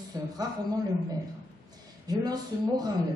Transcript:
Rarement leur mère. Violence morale.